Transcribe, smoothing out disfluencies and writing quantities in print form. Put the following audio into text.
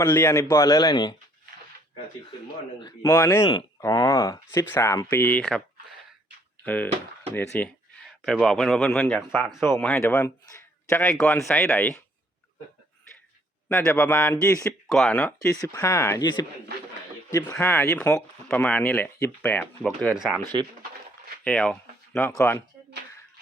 มันเรียนในปอเลยอะไรนี่ ก็สิขึ้นม.1ปี ม.1อ๋อ13 ปีครับ เออ เดี๋ยวสิ ไปบอกเพื่อนว่าเพื่อนเพื่อนอยากฝากโซ่มาให้ แต่ว่าจักไอ้กรไซส์ไหนน่าจะประมาณ20กว่าเนาะ25 20 25 26ประมาณนี้แหละ28บอกเกิน30 L เนาะก่อน